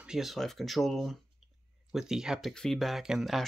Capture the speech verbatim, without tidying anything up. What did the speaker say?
P S five controller with the haptic feedback and